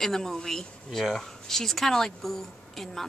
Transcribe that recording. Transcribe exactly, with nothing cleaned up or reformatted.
In the movie. Yeah. She's kind of like Boo in Monsters.